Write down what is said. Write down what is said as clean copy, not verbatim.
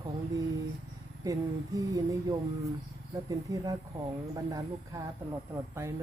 ของดีเป็นที่นิยมและเป็นที่รักของบรรดาลูกค้าตลอดไป.